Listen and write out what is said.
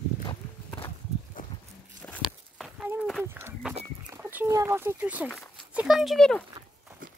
Allez mon Jojo, continue à avancer tout seul. C'est comme du vélo.